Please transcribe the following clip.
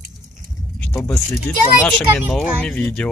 Чтобы следить за нашими новыми видео.